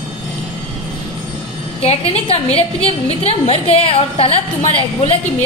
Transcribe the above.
केकड़े ने कहा मेरा प्रिय मित्र मर गया है और तालाब तुम्हारा है। बोला कि।